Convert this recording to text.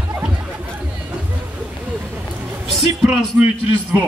Всі празднують Різдво.